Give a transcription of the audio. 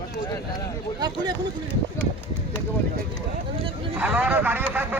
খেলোয়াড়রা দাঁড়িয়ে থাকবে।